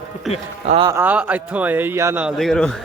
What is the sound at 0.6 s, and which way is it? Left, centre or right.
Speech, right.